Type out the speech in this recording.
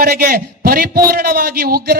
ವರೆಗೆ ಪರಿಪೂರ್ಣವಾಗಿ ಉಗ್ರ.